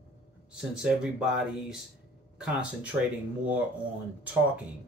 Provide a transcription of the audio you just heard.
Since everybody's concentrating more on talking.